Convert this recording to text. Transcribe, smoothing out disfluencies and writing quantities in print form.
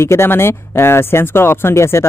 যিকেইটা মানে চেঞ্জ কৰা অপশ্যন দি আছে।